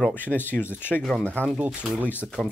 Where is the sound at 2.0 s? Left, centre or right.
Left.